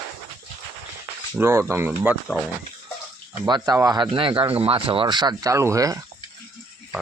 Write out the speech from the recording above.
જો તમને બતાવું, બતાવવા હાથ નહીં, કારણ કે માથે વરસાદ ચાલુ છે.